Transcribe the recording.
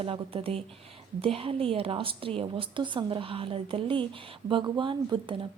ಲಾಗುತ್ತದೆ. ದೆಹಲಿಯ ರಾಷ್ಟ್ರೀಯ ವಸ್ತು ಸಂಗ್ರಹಾಲಯದಲ್ಲಿ ಭಗವಾನ್ ಬುದ್ಧನ.